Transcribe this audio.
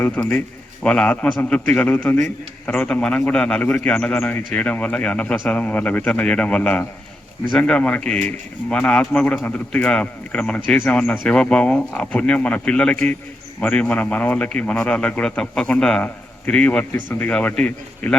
కలుగుతుంది, వాళ్ళ ఆత్మ సంతృప్తి కలుగుతుంది. తర్వాత మనం కూడా నలుగురికి అన్నదానం చేయడం వల్ల, ఈ అన్నప్రసాదం వల్ల వితరణ చేయడం వల్ల నిజంగా మనకి మన ఆత్మ కూడా సంతృప్తిగా ఇక్కడ మనం చేసామన్న సేవాభావం, ఆ పుణ్యం మన పిల్లలకి మరియు మన మనవాళ్ళకి మనవరాళ్ళకి కూడా తప్పకుండా తిరిగి వర్తిస్తుంది. కాబట్టి ఇలా.